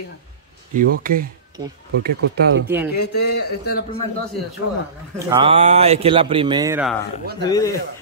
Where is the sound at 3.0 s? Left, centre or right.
Left.